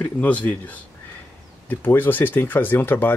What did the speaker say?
nos vídeos. Depois vocês têm que fazer um trabalho.